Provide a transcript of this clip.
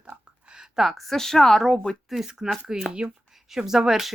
Так, США робить тиск на Київ, щоб завершити.